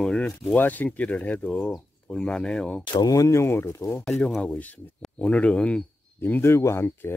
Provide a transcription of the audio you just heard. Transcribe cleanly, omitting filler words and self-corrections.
모아 심기를 해도 볼만해요. 정원용으로도 활용하고 있습니다. 오늘은 님들과 함께.